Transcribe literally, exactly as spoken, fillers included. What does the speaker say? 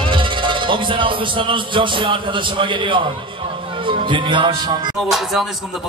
O güzel alkışlarınız Joshua arkadaşıma geliyor. Dünya şampiyonu. Много официално искам да.